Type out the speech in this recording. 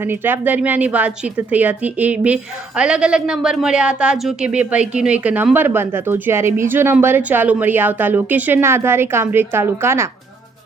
હની trap દરમિયાનની વાતચીત થઈ હતી. એ બે અલગ અલગ નંબર મળ્યા હતા. જો કે બે પૈકીનો એક નંબર બંધ હતો, જ્યારે બીજો નંબર ચાલુ મળી આવતા લોકેશનના આધારે કામરેજ તાલુકાના